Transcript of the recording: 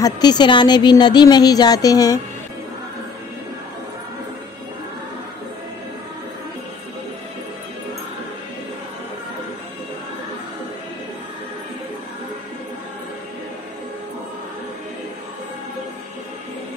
हत्थी सिराने भी नदी में ही जाते हैं।